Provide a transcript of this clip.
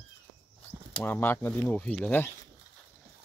Uma máquina de novilha, né?